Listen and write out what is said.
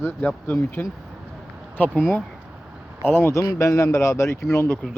Yaptığım için tapumu alamadım. Benimle beraber 2019'da.